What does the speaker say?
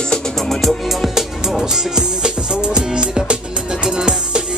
Come and join me on the dance floor, 16 to the soul, so you sit up and then the.